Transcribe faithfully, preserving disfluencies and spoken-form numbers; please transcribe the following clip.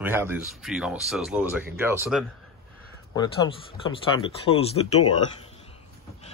We have these feet almost set as low as I can go. So then when it comes, comes time to close the door,